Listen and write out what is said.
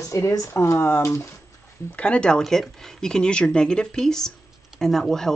It is kind of delicate. You can use your negative piece and that will help.